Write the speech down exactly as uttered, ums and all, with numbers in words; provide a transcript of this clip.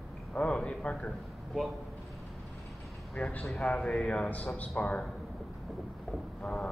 Oh, hey Parker. What? We actually have a uh, subspar. Uh,